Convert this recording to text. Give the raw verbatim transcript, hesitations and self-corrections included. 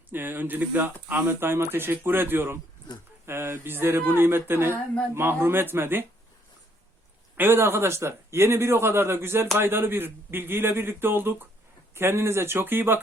Ee, öncelikle Ahmet dayıma teşekkür ediyorum. Ee, bizleri bu nimetten mahrum etmedi. Evet arkadaşlar, yeni bir o kadar da güzel faydalı bir bilgiyle birlikte olduk. Kendinize çok iyi bakın.